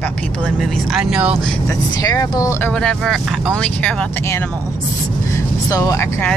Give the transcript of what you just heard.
About people in movies. I know that's terrible or whatever. I only care about the animals. So I cried.